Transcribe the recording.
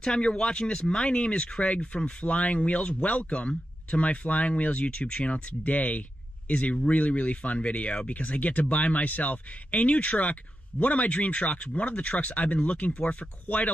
Time you're watching this, my name is Craig from Flying Wheelz. Welcome to my Flying Wheelz YouTube channel. Today is a really, really fun video because I get to buy myself a new truck, one of my dream trucks, one of the trucks I've been looking for for quite a